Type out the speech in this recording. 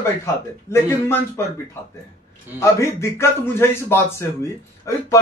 बैठा दे, लेकिन मंच पर बिठाते हैं। अभी दिक्कत मुझे इस बात से हुई, अभी।